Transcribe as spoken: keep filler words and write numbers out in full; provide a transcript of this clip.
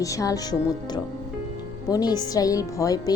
বিশাল সমুদ্র। বনি ইসরাইল ভয় পেয়ে।